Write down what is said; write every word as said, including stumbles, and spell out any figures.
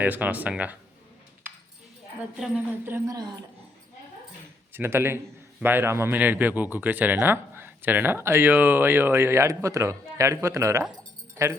చేసుకొని వస్తాంగా. భద్రంగా భద్రంగా రావాలి. చిన్న తల్లి, బాయ్ రా. మమ్మీని ఏడిపోకు కుక్కే, సరేనా? సరేనా? అయ్యో అయ్యో అయ్యో, యాడికి పోతున్నావు? యాడికి పోతున్నావురా? యాడికి?